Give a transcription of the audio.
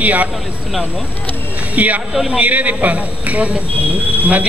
ఈ ఆటోలు ఇస్తున్నాము. ఈ ఆటోలు మీరే తిప్పాలి. మధ్య.